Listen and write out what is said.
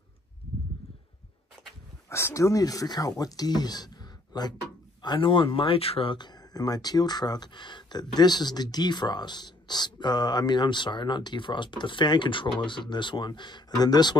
I still need to figure out what these, like, I know on my truck, in my teal truck, that this is the defrost. I mean, I'm sorry, not defrost, but the fan control is in this one. And then this one.